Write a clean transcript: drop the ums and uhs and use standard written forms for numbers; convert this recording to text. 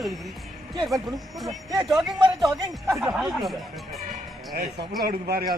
ಏ ಜಾಗಿಂಗ್ ಮಾರೆ ಜಾಗಿಂಗ್. ಸಂಬಳ ಬಾರಿ.